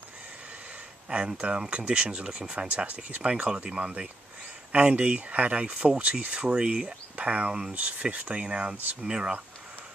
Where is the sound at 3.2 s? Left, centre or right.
Right.